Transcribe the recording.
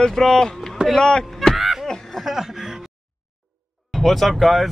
Cheers, bro. Good luck. What's up, guys?